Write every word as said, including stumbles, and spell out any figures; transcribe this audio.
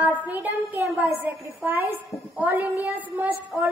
Our freedom came by sacrifice. All Indians must.